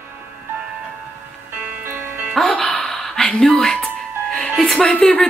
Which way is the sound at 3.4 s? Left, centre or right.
Centre.